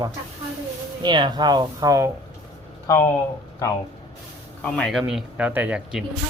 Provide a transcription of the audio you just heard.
ตักข้าวเลยได้ไหม เนี่ยข้าวเก่า ข้าวใหม่ก็มีแล้วแต่อยากกิน กินข้าว